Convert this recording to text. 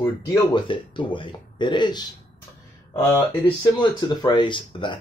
Or deal with it the way it is. It is similar to the phrase, that's